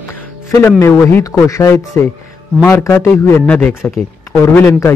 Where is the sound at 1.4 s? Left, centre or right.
Left.